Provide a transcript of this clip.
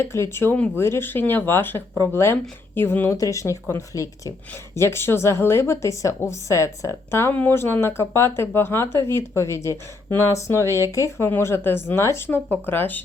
Ключом вирішення ваших проблем і внутрішніх конфліктів. Якщо заглибитися у все це, там можна накопати багато відповідей, на основі яких ви можете значно покращити.